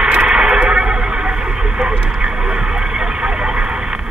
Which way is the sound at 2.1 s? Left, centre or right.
Centre.